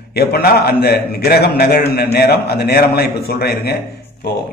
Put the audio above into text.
எப்பன்னா அந்த கிரகம் நகரும் நேரம், அந்த நேரம்லாம் இப்போ சொல்றேன் இருங்க. இப்போ.